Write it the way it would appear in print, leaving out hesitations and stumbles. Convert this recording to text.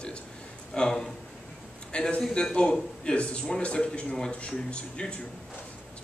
It. And I think that, oh, yes, there's one last application I want to show you, so YouTube.